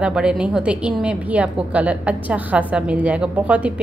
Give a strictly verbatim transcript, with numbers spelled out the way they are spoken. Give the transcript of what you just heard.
बड़े नहीं होते, इनमें भी आपको कलर अच्छा खासा मिल जाएगा। बहुत ही।